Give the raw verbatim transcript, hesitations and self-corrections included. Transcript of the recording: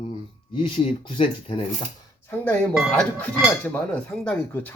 이십구 센티미터 되네. 그러니까 상당히 뭐 아주 크진 않지만은 상당히 그.